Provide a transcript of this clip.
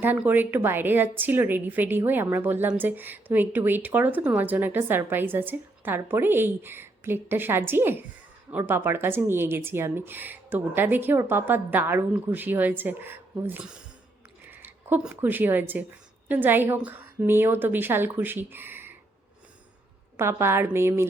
ধান করে একটু বাইরে যাচ্ছিল রেডি ফেডি হয়ে। আমরা বললাম যে তুমি একটু ওয়েট করো তো, তোমার জন্য একটা সারপ্রাইজ আছে। তারপরে এই প্লেটটা সাজিয়ে ওর পাপার কাছে নিয়ে গেছি আমি। তো ওটা দেখে ওর পাপা দারুণ খুশি হয়েছে, খুব খুশি হয়েছে। তো যাই হোক, মেয়েও তো বিশাল খুশি, পাপা আর মেয়ে মিলে।